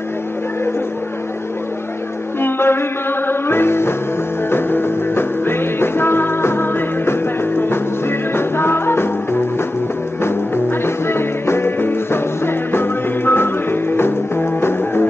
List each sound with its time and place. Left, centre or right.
2.4 s music: left